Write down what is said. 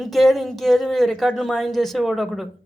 ఇంకేది ఇంకేది రికార్డులు మాయం చేసేవాడు ఒకడు.